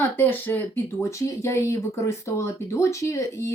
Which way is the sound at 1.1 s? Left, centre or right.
Left.